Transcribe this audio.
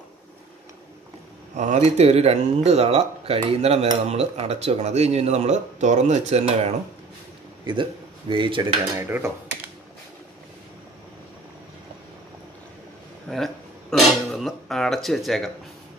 ആദ്യത്തെ ഒരു 2 തള കഴിയുന്നിടം വരെ നമ്മൾ അടച്ചു വെക്കണം. അത് കഴിഞ്ഞ് പിന്നെ നമ്മൾ തുറന്ന് വെച്ച് തന്നെ വേണം ഇത് വേവിച്ചെടുക്കാനായിട്ട് കേട്ടോ. അങ്ങനെ നമുക്കിതൊന്ന് അടച്ച് വെച്ചേക്കാം.